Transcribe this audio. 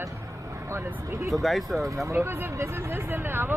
Honestly. So guys, നമ്മൾ Because if this is this, then our